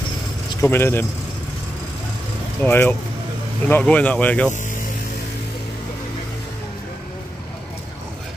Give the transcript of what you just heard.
It's coming in him. Oh, up. They're not going that way, girl.